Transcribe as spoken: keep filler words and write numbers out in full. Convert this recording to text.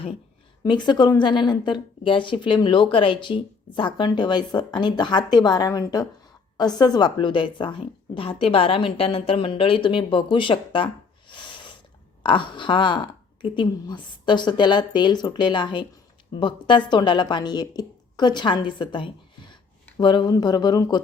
आहे. मिक्स करून झाल्यानंतर गॅसची फ्लेम लो करायची, झाकण ठेवायचं आणि दहा ते बारा मिनटं असंच वापलू द्यायचं आहे. दहा ते बारा मिनटानंतर मंडळी तुम्ही बघू शकता, आहा, किती मस्त असं त्याला तेल सुटलेलं आहे. बघताच तोंडाला पाणी येईल इतकं छान दिसत आहे. वरून भरभरून.